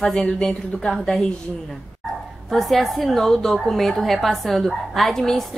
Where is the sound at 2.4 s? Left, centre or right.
Centre.